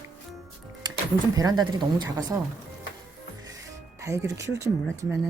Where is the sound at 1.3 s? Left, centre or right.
Centre.